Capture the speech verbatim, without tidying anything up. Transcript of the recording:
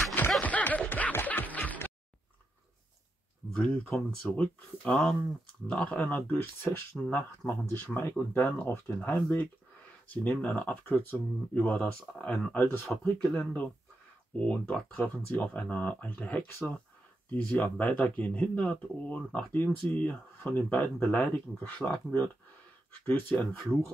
Willkommen zurück. Ähm, nach einer durchzechten Nacht machen sich Mike und Dan auf den Heimweg. Sie nehmen eine Abkürzung über das, ein altes Fabrikgelände und dort treffen sie auf eine alte Hexe, die sie am Weitergehen hindert, und nachdem sie von den beiden beleidigt und geschlagen wird, stößt sie einen Fluch.